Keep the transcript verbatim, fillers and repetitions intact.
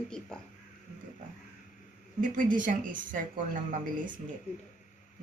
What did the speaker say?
Hindi pa. Hindi pa. Hindi pwede siyang i-circle ng mabilis. Hindi. Hindi.